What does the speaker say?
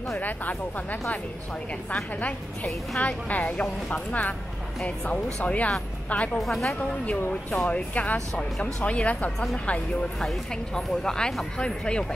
類咧，大部分咧都係免稅嘅，但係咧其他用品啊、酒水啊，大部分咧都要再加稅，咁所以咧就真係要睇清楚每個 item 需唔需要俾。